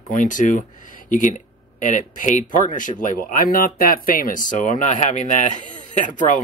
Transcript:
You can edit paid partnership label. I'm not that famous, so I'm not having that problem.